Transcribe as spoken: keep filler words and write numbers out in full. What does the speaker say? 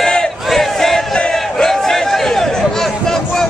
Presente, presente.